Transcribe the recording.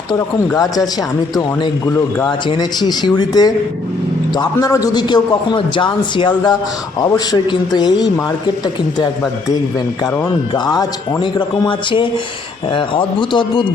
এত রকম গাছ আছে, আমি তো অনেকগুলো গাছ এনেছি সিউড়িতে। তো আপনারাও যদি কেউ কখনো যান শিয়ালদা, অবশ্যই কিন্তু এই মার্কেটটা কিন্তু একবার দেখবেন, কারণ গাছ অনেক রকম আছে, অদ্ভুত অদ্ভুত।